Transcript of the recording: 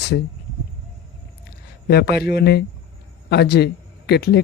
વેપારીઓને આજે કેટલીક.